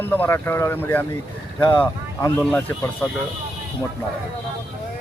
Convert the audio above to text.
मराठवाड्यामध्ये आम्ही ह्या आंदोलनाचे पडसाद उमटणार आहोत.